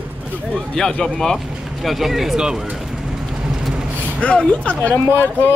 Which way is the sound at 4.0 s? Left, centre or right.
Left.